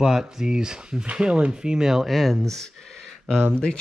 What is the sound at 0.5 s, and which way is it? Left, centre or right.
Speech, right.